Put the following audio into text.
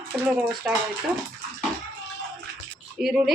Full roast ಆಗೋಯ್ತು. ಈರುಳ್ಳಿ.